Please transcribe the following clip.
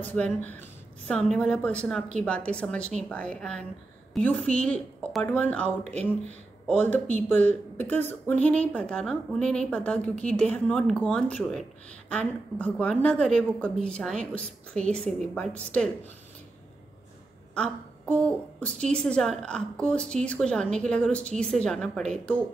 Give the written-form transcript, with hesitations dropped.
When सामने वाला person आपकी बातें समझ नहीं पाए and you feel odd one out in all the people, because उन्हें नहीं पता ना, उन्हें नहीं पता क्योंकि they have not gone through it. And भगवान ना करे वो कभी जाएं उस फेज से भी, बट स्टिल आपको उस चीज़ को जानने के लिए अगर उस चीज़ से जाना पड़े तो।